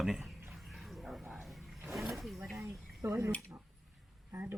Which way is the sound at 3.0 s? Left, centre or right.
Right.